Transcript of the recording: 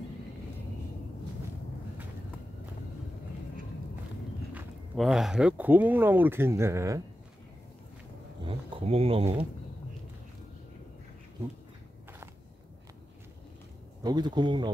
와, 여기 고목나무 이렇게 있네. 어? 고목나무. 여기도 고목나무.